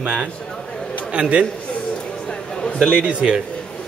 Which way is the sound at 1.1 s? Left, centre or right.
Right.